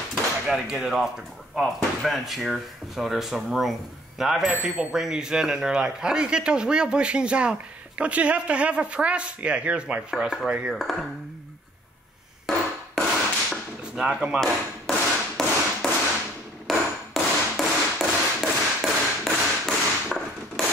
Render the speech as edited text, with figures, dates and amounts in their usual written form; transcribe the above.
I got to get it off the bench here so there's some room. Now, I've had people bring these in and they're like, how do you get those wheel bushings out? Don't you have to have a press? Yeah, here's my press right here. Just knock them out.